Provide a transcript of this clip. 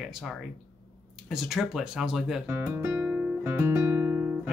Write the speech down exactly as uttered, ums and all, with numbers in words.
Sorry. It's a triplet, sounds like this.